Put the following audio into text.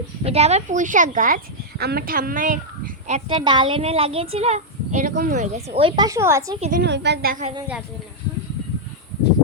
এটা আবার পুঁইশাক গাছ। আমার ঠাম্মা একটা ডাল এনে লাগিয়েছিল, এরকম হয়ে গেছে। ওই পাশেও আছে, কিন্তু ওই পাশ দেখানো যাবে না।